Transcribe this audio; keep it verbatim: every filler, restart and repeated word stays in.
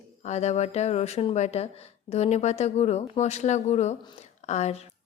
আদা বাটা, রসুন বাটা, ধনে পাতা গুঁড়ো, মশলা গুঁড়ো আর।